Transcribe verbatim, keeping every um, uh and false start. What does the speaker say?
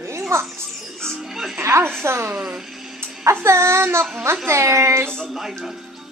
Monsters. Awesome. Awesome monsters.